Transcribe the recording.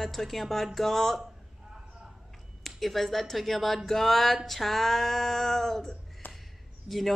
Talking about God, if I start talking about God, child,